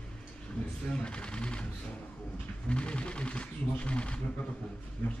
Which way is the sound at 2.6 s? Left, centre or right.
Left.